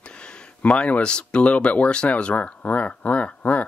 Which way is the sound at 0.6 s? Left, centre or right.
Left.